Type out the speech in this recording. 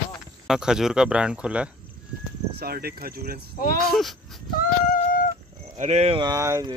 हाँ, खजूर का ब्रांड खोला है। साढ़े खजूर। अरे वाह।